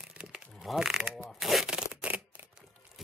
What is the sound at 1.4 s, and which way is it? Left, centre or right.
Shuffling cards, centre.